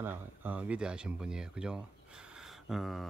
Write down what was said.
위대하신 분이에요. 그죠?